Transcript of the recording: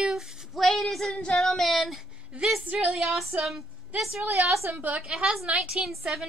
Ladies and gentlemen, this really awesome book. It has 1970.